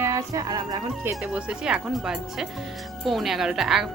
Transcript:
আছে। আর আমরা এখন খেতে বসেছি, এখন বাজছে 10:45।